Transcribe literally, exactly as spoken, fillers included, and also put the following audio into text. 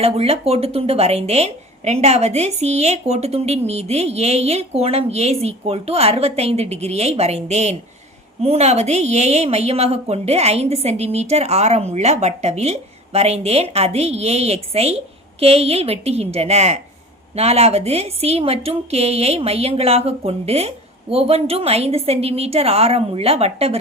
அளவுள்ள கோட்டுத்துண்டு வரைந்தேன். ரெண்டாவது, சிஏ கோட்டுத்துண்டின் மீது ஏயில் கோணம் ஏ ஈக்குவல் டு அறுபத்தைந்து டிகிரியை வரைந்தேன். மூணாவது, ஏயை மையமாக கொண்டு ஐந்து சென்டிமீட்டர் ஆரமுள்ள வட்டவில் வரைந்தேன். அது ஏஎக்ஸை கேயில் வெட்டுகின்றன. நாலாவது, சி மற்றும் கேயை மையங்களாக கொண்டு ஒவ்வொன்றும் ஐந்து சென்டிமீட்டர் ஆரம் உள்ள வட்ட.